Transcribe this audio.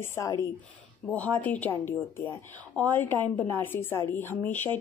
साड़ी बहुत ही ट्रेंडी होती है। ऑल टाइम बनारसी साड़ी हमेशा ही।